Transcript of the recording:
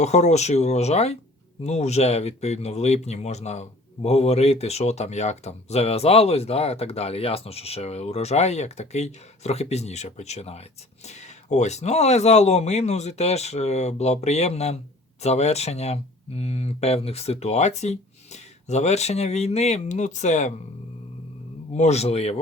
Хороший урожай. Ну, вже, відповідно, в липні можна говорити, що там, як там зав'язалось, да, і так далі. Ясно, що ще урожай як такий трохи пізніше починається. Ось, ну але загалом Інгузи теж благоприємне завершення певних ситуацій. Завершення війни, ну, це можливо.